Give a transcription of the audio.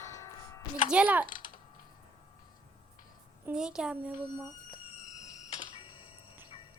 Gel. Niye gelmiyor bu mal?